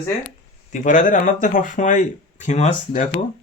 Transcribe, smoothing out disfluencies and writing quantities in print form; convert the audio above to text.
ত্রিপুরাতে রান্না তো সবসময় ফেমাস দেখো।